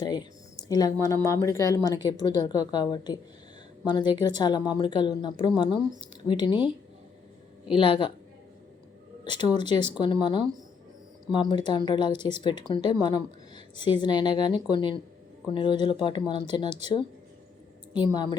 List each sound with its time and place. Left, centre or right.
0.0 s a woman's voice: centre
7.7 s a woman's voice: left
9.2 s a woman's voice: centre
18.0 s speech: centre